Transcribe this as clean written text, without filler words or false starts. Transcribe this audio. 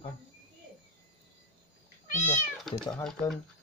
Không? Không được, để chọn hai cân.